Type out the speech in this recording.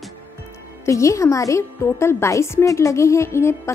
तो ये हमारे टोटल 22 मिनट लगे हैं इन्हें।